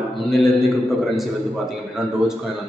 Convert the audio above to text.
முன்னிலேருந்தே crypto currency வந்து பார்த்திங்க அப்படின்னா டோஜ் காயின் வந்து.